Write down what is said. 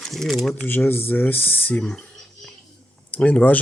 І от вже ZS7. Він важить.